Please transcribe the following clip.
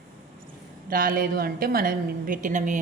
రాలేదు అంటే మనం పెట్టిన.